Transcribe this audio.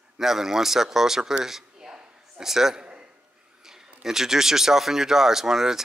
Nevin, one step closer, please. Yeah. That's it. Introduce yourself and your dogs one at a